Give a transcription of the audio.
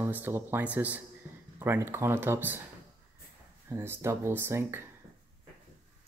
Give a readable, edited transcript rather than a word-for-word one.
Steel appliances, granite countertops, and this double sink.